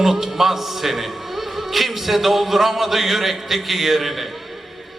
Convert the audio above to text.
Unutmaz seni. Kimse dolduramadı yürekteki yerini.